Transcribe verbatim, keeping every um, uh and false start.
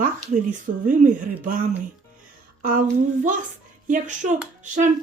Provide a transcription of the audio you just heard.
Пахли лісовими грибами. А у вас, якщо шампіньйони,